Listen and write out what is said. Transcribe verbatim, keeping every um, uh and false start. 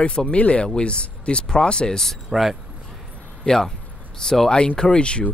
Familiar with this process, right? Yeah. So I encourage you.